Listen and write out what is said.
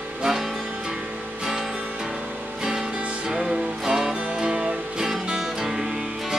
Like you, it's so hard to make.